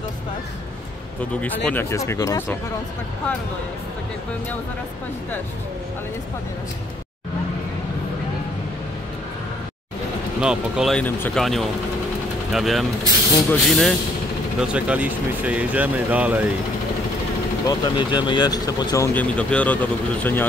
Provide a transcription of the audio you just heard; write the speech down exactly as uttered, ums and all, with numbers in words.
Dostać. To długich spodniach jest mi gorąco. Gorąco, tak parno jest, tak jakby miał zaraz spaść deszcz, ale nie spadnie raczej. No, po kolejnym czekaniu, ja wiem, pół godziny, doczekaliśmy się, jedziemy dalej. Potem jedziemy jeszcze pociągiem i dopiero do Wypożyczenia.